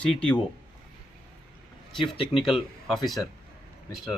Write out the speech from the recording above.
CTO, Chief Technical Officer Mister.